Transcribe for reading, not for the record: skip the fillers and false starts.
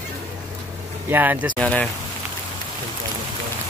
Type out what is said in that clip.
Yeah, and just, you know.